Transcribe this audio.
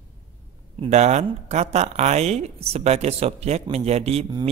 Dan kata I sebagai subjek menjadi me.